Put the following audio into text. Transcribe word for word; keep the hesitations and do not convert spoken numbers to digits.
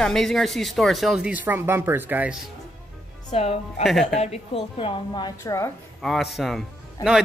Amazing R C Store sells these front bumpers, guys. So I thought that'd be cool to put on my truck. Awesome. No, it